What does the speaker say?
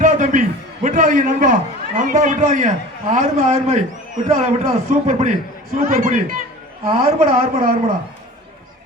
தம்பி விட்டுறாதீங்க நண்பா, நண்பா விட்டுறாதீங்க. அருமை அருமை, விட்டுறாத விட்டுறாத. சூப்பர் படி, சூப்பர் படி. ஆறுமடா ஆறுமடா ஆறுமடா.